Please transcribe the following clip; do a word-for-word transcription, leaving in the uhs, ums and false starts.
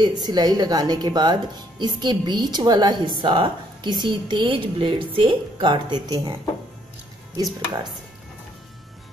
सिलाई लगाने के बाद इसके बीच वाला हिस्सा किसी तेज ब्लेड से काट देते हैं इस प्रकार से।